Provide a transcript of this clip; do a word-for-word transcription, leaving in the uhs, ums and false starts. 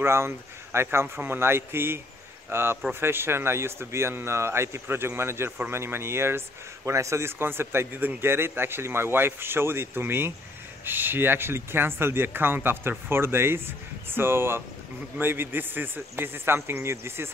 Background, I come from an I T uh, profession. I used to be an uh, I T project manager for many, many years. When I saw this concept, I didn't get it. Actually, my wife showed it to me. She actually canceled the account after four days. So uh, maybe this is this is something new. This is